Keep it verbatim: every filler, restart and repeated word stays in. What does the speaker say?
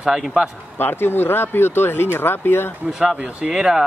¿Sabe quién pasa? Partido muy rápido, todas las líneas rápidas. Muy rápido, sí, era.